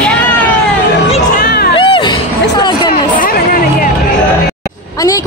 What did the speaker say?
Oh goodness. I haven't run it yet. I need.